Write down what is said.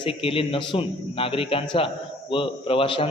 केले नसून नागरिकांचा व प्रवाशांचा.